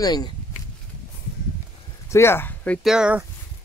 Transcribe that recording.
So yeah, right there.